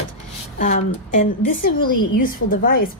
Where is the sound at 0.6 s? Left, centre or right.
Centre.